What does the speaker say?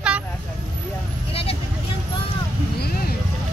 Apa?